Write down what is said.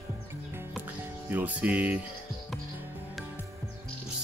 You'll see.